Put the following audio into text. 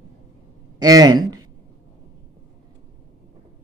And.